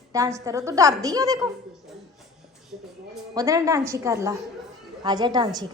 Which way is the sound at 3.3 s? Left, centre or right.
Centre.